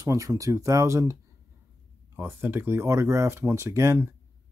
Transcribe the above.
This one's from 2000. Authentically autographed once again.